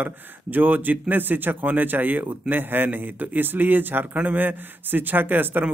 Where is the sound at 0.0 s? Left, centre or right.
Right.